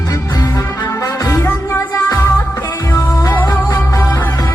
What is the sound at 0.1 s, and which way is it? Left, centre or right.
Music, left.